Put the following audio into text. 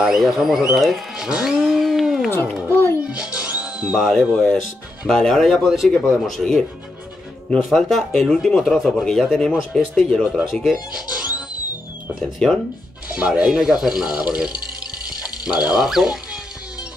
Vale, ya somos otra vez. ¡Ah! Checkpoint. Vale, pues... Vale, ahora ya sí que podemos seguir. Nos falta el último trozo porque ya tenemos este y el otro, así que... Atención. Vale, ahí no hay que hacer nada porque... Vale, abajo.